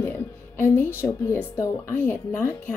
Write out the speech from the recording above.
Them, and they shall be as though I had not